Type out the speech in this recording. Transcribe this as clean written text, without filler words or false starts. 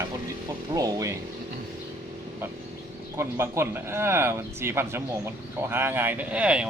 คนโปรเว้ย บัด คนบางคนมัน 4,000 ชั่วโมงมันเขาหาง่ายเด้อ